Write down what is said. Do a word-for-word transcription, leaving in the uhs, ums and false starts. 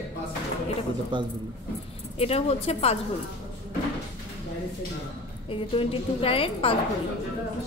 এটা এটা পাঁচ ভরি। এটা হচ্ছে পাঁচ ভরি। এই যে twenty two carat পাঁচ ভরি।